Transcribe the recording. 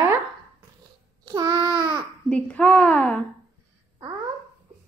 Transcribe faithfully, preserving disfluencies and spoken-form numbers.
दिखा।